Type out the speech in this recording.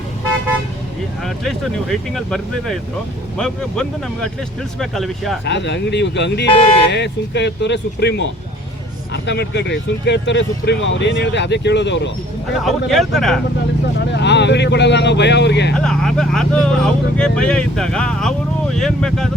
At least ನೀವು ರೈಟಿಂಗಲ್ಲಿ ಬರ್ದಿರೋ ಇದ್ರು ಬಂದು ನಮ್ಗೆ ಅಟ್ಲೀಸ್ಟ್ ತಿಳಿಸ್ಬೇಕಲ್ಲ ವಿಷಯ. ಸರ್, ಅಂಗಡಿ ಇಡೋರಿಗೆ ಸುಂಕ ಎತ್ತೋರೆ ಸುಪ್ರೀಮು. ಅರ್ಥ ಮಾಡ್ಕೊಳ್ರಿ, ಸುಂಕ ಎತ್ತೋರೆ ಸುಪ್ರೀಮು. ಅವ್ರು ಏನ್ ಹೇಳಿದ್ರೆ ಅದೇ ಕೇಳೋದು ಅವರು. ಅಲ್ಲ, ಅವ್ರು ಕೇಳ್ತಾರ. ಆ ಅಂಗಡಿ ಕೊಡಲ್ಲ ಅನ್ನೋ ಭಯ ಅವ್ರಿಗೆ. ಅಲ್ಲ, ಅದು ಅವ್ರಿಗೆ ಭಯ ಇದ್ದಾಗ ಅವರು ಏನ್ ಬೇಕಾದ್ರೂ.